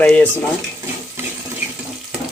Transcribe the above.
Fry చేస్తున్నా.